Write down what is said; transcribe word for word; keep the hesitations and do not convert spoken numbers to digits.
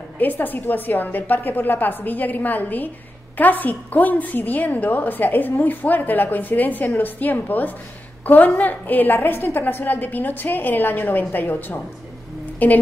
Esta situación del Parque por la Paz, Villa Grimaldi, casi coincidiendo, o sea, es muy fuerte la coincidencia en los tiempos, con el arresto internacional de Pinochet en el año noventa y ocho. En el